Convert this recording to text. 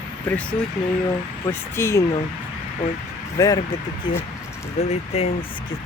Присутньою постійно. От верби такі велетенські.